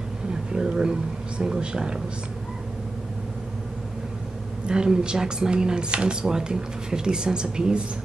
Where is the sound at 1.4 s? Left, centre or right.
Centre.